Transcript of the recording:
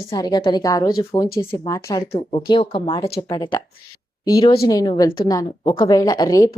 సారిగా తనకి ఆ రోజు ఫోన్ చేసి మాట్లాడుతూ ఒకే ఒక్క మాట చెప్పాడట. ఈ రోజు నేను వెళ్తున్నాను, ఒకవేళ రేపు